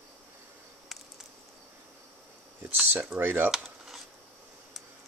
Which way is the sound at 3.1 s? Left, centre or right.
Right.